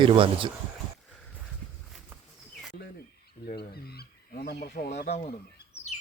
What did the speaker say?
തീരുമാനിച്ചു. നമ്മുടെ ഷോളയാർ ഡാം ഉണ്ടല്ലോ.